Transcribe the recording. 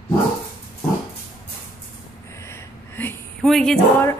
You want to get the water?